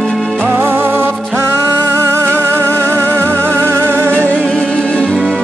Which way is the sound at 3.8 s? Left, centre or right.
Right.